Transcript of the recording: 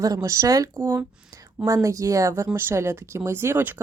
Вермишельку. У мене є вермишеля такими зірочками.